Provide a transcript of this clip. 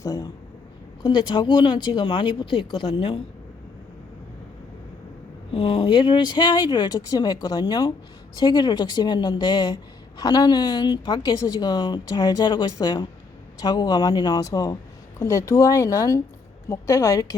근데 자구는 지금 많이 붙어 있거든요. 얘를 세 아이를 적심했거든요. 세 개를 적심했는데 하나는 밖에서 지금 잘 자라고 있어요. 자구가 많이 나와서. 근데 두 아이는 목대가 이렇게.